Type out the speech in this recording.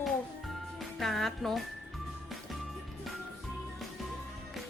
การ์ดเนอะ